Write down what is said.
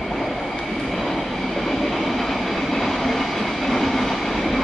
(no speech)